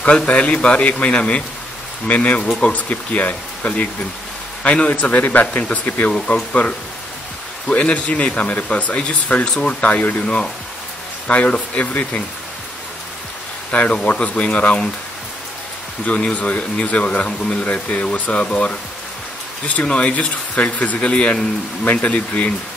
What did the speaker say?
कल पहली बार एक महीना में मैंने वर्कआउट स्किप किया है, कल एक दिन। I know it's a very bad thing to skip your workout, पर वो एनर्जी नहीं था मेरे पास। I just felt so tired, tired of everything, tired of what was going around, जो न्यूज़ वगैरह हमको मिल रहे थे वो सब, और just I just felt physically and mentally drained.